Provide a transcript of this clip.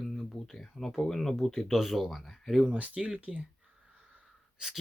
Бути, воно повинно бути дозоване. Рівно стільки,